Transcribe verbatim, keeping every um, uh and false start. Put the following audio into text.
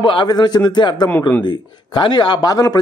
ఆవేదన చెందితే అర్థం ఉంటుంది. కానీ ఆ బాధను.